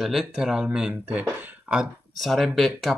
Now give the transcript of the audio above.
Letteralmente sarebbe capace.